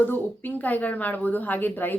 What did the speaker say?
ಉಪ್ಪಿನಕಾಯಿಗಳು ಮಾಡ್ಬೋದು, ಹಾಗೆ ಡ್ರೈ.